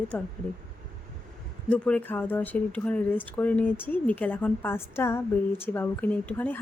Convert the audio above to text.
তরকারি। দুপুরে খাওয়া দাওয়া সেরে একটুখানি রেস্ট করে নিয়েছি। বিকেল এখন 5টা, বেরিয়েছি বাবুকে নিয়ে একটুখানি।